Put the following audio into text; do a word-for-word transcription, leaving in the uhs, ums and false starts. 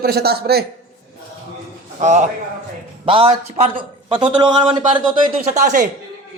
Pre, sa taas, pre. Ah. Bakit si Pare, patutulungan naman ni Pare Totoy doon sa taas eh.